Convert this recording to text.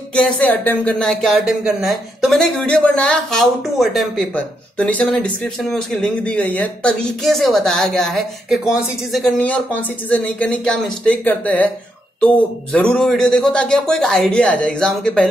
कैसे अटेम्प्ट करना है, क्या अटेम्प्ट करना है। तो मैंने एक वीडियो बनाया how to attempt paper, तो नीचे मैंने डिस्क्रिप्शन में उसकी लिंक दी गई है, तरीके से बताया गया है कि कौन सी चीजें करनी है और कौन सी चीजें नहीं करनी, क्या मिस्टेक करते हैं। तो जरूर वो वीडियो देखो ताकि आपको एक आइडिया आ जाए एग्जाम के पहले।